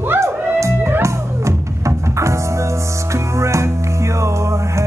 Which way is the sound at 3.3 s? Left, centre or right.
Right.